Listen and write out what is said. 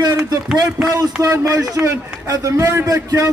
The pro-Palestine motion at the Merri-bek Council.